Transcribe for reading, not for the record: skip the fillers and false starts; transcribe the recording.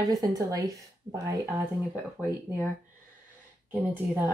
Everything to life by adding a bit of white there. Gonna do that.